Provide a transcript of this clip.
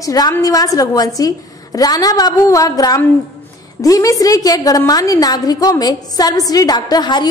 रामनिवास रघुवंशी, राणा बाबू व ग्राम धीमीश्री के गणमान्य नागरिकों में सर्वश्री डॉक्टर हरि।